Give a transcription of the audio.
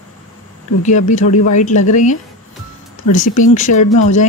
क्योंकि अभी थोड़ी वाइट लग रही हैं, थोड़ी सी पिंक शेड में हो जाए।